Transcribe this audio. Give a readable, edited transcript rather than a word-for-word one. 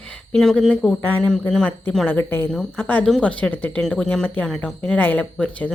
പിന്നെ നമുക്കിന്ന് കൂട്ടാൻ നമുക്കിന്ന് മത്തി മുളകിട്ടായിരുന്നു. അപ്പോൾ അതും കുറച്ച് എടുത്തിട്ടുണ്ട്. കുഞ്ഞമ്മത്തിയാണ് കേട്ടോ. പിന്നെ ഒരു അയല പൊരിച്ചതും.